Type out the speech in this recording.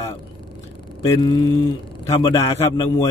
เป็นธรรมดาครับนักมวย